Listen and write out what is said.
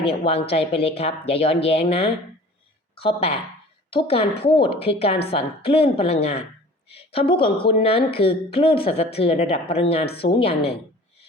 เนี่ยวางใจไปเลยครับ อย่าย้อนแย้งนะ ข้อ 8 ทุกการพูดคือการสั่นคลื่นพลังงาน คำพูดของคุณนั้นคือคลื่นสั่นสะเทือนระดับพลังงานสูงอย่างหนึ่ง